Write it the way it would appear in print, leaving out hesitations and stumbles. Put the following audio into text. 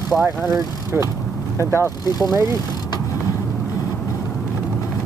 500 to 10,000 people maybe.